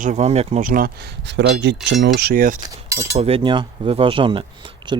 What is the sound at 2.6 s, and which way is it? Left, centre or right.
Speech, centre.